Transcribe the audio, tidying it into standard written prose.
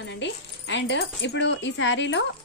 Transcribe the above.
అండి. అండ్ ఇప్పుడు ఈ శారీలో